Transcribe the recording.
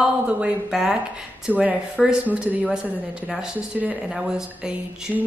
All the way back to when I first moved to the US as an international student, and I was a junior.